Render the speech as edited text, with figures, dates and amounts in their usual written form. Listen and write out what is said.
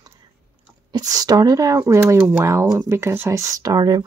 It started out really well because I started